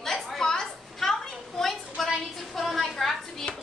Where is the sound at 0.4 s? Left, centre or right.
Centre.